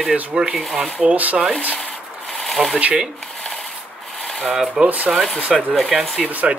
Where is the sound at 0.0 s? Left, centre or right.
Right.